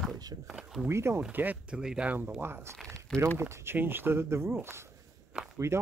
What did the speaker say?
We don't get to lay down the laws. We don't get to change the rules. We don't.